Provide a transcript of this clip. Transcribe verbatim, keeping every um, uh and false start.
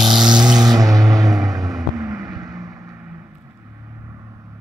(no speech)